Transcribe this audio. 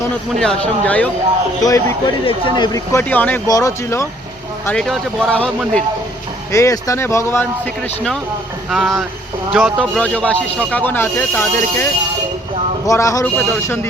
সনৎ মুনির আশ্রম। যাই হোক, তো এই বৃক্ষটি দেখছেন, এই বৃক্ষটি অনেক বড় ছিল। আর এটা হচ্ছে বরাহ মন্দির। এই স্থানে ভগবান শ্রীকৃষ্ণ যত ব্রজবাসী সখাগণ আছে তাদেরকে বরাহ রূপে দর্শন।